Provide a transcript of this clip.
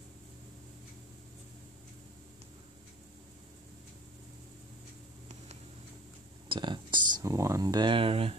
That's one there.